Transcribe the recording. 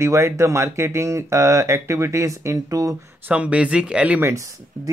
Divide the marketing activities into some basic elements.